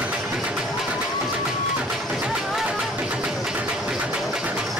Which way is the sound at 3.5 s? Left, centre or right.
Right.